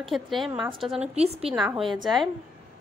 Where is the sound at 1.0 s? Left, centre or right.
Right.